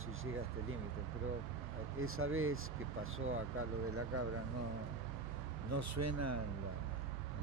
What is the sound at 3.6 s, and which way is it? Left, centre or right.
Speech, right.